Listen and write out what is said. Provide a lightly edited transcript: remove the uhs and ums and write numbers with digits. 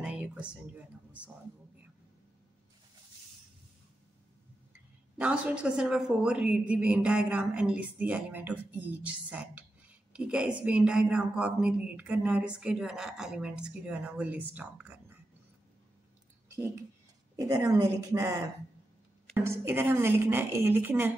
ये क्वेश्चन जो है ना वो सॉल्व हो गया। Now students, question number 4, read the Venn diagram and list the element of each set. ठीक है, इस वेन डायग्राम को आपने रीड करना है और इसके जो है ना एलिमेंट्स की जो है ना वो लिस्ट आउट करना है। ठीक, इधर हमने लिखना है, ए लिखना है।